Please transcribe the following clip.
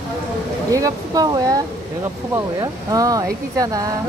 얘가 푸바오야. 얘가 푸바오야? 어, 애기잖아.